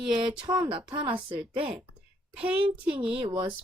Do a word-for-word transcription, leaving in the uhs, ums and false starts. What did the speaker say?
처음 나타났을 때 painting이 was.